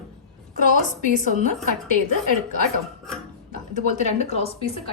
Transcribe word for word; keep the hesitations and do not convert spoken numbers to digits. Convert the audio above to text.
Cross piece ഒന്ന് cut ചെയ്ത് എടുക്കുക കേട്ടോ. ദാ ഇതുപോലത്തെ രണ്ട് ക്രോസ് പീസ്.